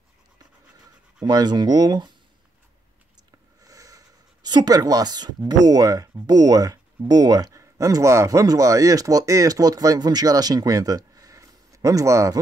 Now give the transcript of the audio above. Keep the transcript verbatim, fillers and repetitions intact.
Mais um golo. Super golaço. Boa, boa, boa. Vamos lá, vamos lá. Este lote, é este lote que vai, vamos chegar às cinquenta. Vamos lá, vamos.